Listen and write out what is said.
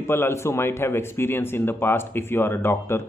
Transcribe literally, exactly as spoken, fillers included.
People also might have experience in the past if you are a doctor.